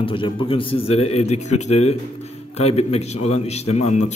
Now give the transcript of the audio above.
Hoca. Bugün sizlere evdeki kötüleri kaybetmek için olan işlemi anlatıyorum.